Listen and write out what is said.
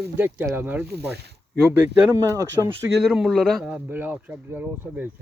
Dek gelemezdi baş. Yo beklerim ben akşamüstü gelirim buralara. Ha, böyle akşam güzel olsa belki.